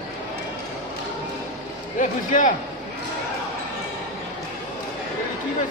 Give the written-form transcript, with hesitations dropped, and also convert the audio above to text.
ए खुसिया।